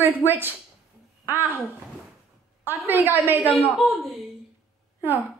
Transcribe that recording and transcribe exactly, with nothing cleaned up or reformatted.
Which, ow. I think I made them not. Bonnie. Oh.